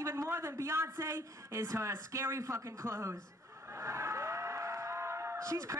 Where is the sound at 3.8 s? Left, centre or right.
Right.